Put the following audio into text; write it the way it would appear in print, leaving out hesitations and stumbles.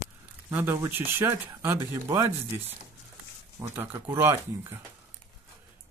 Надо вычищать, отгибать здесь. Вот так аккуратненько.